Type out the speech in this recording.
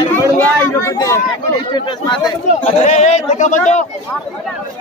अरे, धक्का मत दो।